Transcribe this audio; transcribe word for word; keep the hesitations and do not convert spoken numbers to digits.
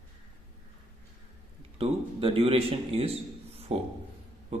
two, the duration is four.